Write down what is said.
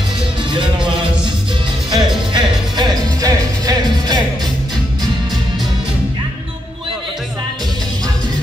Mira nomás. Ya no puede salir.